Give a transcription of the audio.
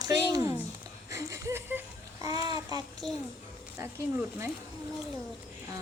กลิ้ง ตากลิ้ง ตากลิ้งหลุดไหม ไม่หลุด